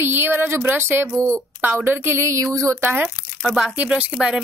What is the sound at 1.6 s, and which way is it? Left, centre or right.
A woman's voice, right.